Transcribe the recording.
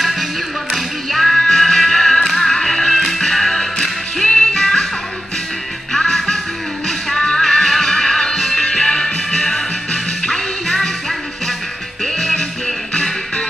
有我们的羊，学那猴子爬到树上，采那香香甜甜的果。